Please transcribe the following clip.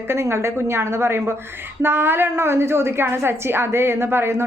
നിങ്ങളുടെ കുഞ്ഞാണെന്ന് പറയുമ്പോൾ നാലെണ്ണോ എന്ന് ചോദിക്കുകയാണ് സച്ചി. അതെ എന്ന് പറയുന്നു.